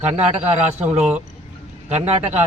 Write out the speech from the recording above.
కర్ణాటక రాష్ట్రంలో కర్ణాటక.